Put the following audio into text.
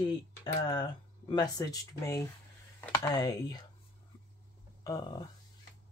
She messaged me a